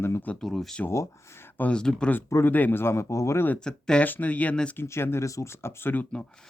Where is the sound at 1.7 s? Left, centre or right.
Centre.